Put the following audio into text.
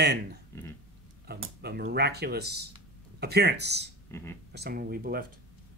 Then a miraculous appearance by someone we left.